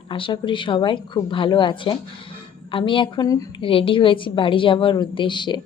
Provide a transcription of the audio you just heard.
আশা করি সবাই খুব ভালো আছেন। আমি এখন রেডি হয়েছি বাড়ি যাওয়ার উদ্দেশ্যে।